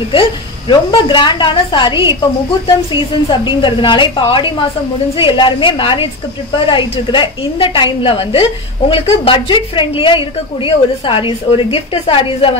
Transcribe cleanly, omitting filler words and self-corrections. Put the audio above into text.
இருக்கு. ரொம்ப கிராண்டான சாரி. இப்ப முகூர்த்தம் சீசன்ஸ் அப்படிங்கிறதுனால இப்ப ஆடி மாசம் முடிஞ்சு எல்லாருமே மேரேஜ்க்கு ப்ரிப்பேர் ஆயிட்டு இருக்கிற இந்த டைம்ல வந்து உங்களுக்கு பட்ஜெட் ஃப்ரெண்ட்லியா இருக்கக்கூடிய ஒரு சாரீஸ், ஒரு கிஃப்ட் சாரீஸை.